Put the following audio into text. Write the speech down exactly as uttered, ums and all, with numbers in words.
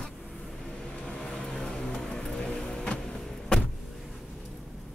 (no speech)